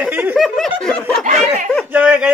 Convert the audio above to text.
Ya me caí.